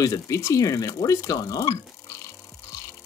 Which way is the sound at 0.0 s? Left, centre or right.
Left.